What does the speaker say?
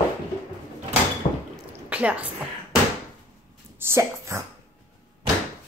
Close. Shelf.